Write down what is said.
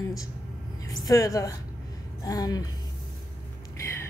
Further.